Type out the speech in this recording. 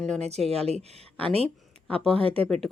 చేయాలి అని అపోహ అయితే.